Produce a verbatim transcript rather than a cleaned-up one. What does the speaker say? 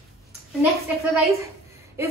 Next exercise.